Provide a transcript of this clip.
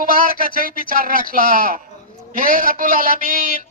তোমার কাছেই বিচার রাখলাম। হে রাব্বুল আলামিন।